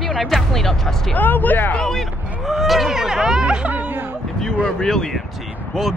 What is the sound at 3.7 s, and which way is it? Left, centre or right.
Music, right.